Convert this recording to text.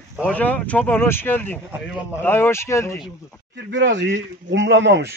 Hoca çoban hoş geldin. Eyvallah. Dayı hoş geldin. Biraz iyi kumlamamış.